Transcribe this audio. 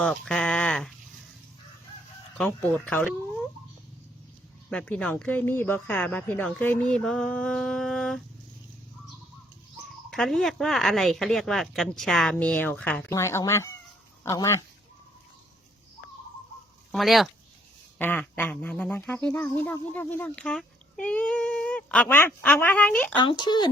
อบค่ะ ของโปรดเขา บ้านพี่น้องเคยมีบ่ค่ะ บ้านพี่น้องเคยมีบ่ เขาเรียกว่าอะไร เขาเรียกว่ากัญชาแมวค่ะ พี่น้อยออกมา ออกมา ออกมาเร็ว น่า น่า น่า ค่ะ พี่น้อง พี่น้อง พี่น้อง พี่น้องค่ะ เอ๊ะ ออกมา ออกมาทางนี้ ออกชื่น